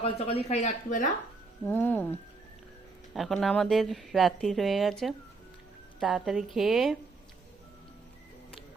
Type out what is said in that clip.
সকাল সকালই খাই রাত্রিবেলা। এখন আমাদের রাত্রি হয়ে গেছে, তাড়াতাড়ি খেয়ে।